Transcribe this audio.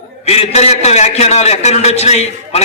వీరిద్దరి యొక్క వ్యాఖ్యానాలు ఎక్కడి నుండి వచ్చినాయి? మన